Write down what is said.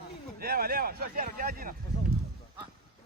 Лево, лево, все, Серый, я один.